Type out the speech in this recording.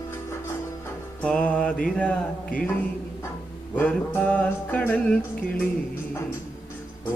പാതിരാ കിളി, ഒരു പാൽക്കടൽ കിളി.